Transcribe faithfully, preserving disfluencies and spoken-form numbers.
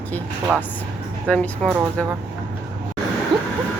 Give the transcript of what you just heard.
Такий клас. Замість морозива.